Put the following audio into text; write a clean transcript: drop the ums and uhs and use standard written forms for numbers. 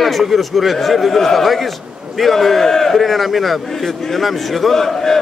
Άλλαξε ο κύριος Σκουρλέτης, ήρθε ο κύριος Σταθάκης, πήγαμε πριν ένα μήνα και 1,5 σχεδόν.